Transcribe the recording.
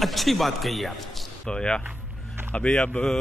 अच्छी बात कही आप। तो या अभी अब।